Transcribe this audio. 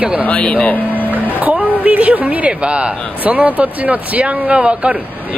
企画なんですけど、コンビニを見れば、その土地の治安がわかるっていう。